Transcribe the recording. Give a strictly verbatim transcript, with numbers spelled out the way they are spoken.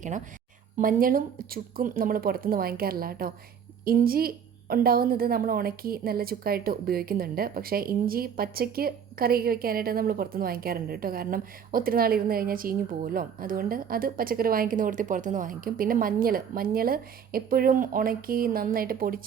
മഞ്ഞളും ചുക്കും നമ്മൾ പുറത്തുനിന്ന് വാങ്ങിക്കാറില്ല കേട്ടോ. ഇഞ്ചി ഉണ്ടാവുന്നത് നമ്മൾ ഉണക്കി നല്ല ചുക്കായിട്ട് ഉപയോഗിക്കുന്നുണ്ട്. പക്ഷേ ഇഞ്ചി പച്ചയ്ക്ക് കറിയൊക്കെ വെക്കാനായിട്ട് നമ്മൾ പുറത്തുനിന്ന് വാങ്ങിക്കാറുണ്ട് കേട്ടോ. കാരണം ഒത്തിരി നാൾ ഇരുന്ന് കഴിഞ്ഞാൽ ചീഞ്ഞു പോകുമല്ലോ. അതുകൊണ്ട് അത് പച്ചക്കറി വാങ്ങിക്കുന്ന കൂട്ടത്തിൽ പുറത്തുനിന്ന് വാങ്ങിക്കും. പിന്നെ മഞ്ഞൾ മഞ്ഞൾ എപ്പോഴും ഉണക്കി നന്നായിട്ട് പൊടിച്ച്.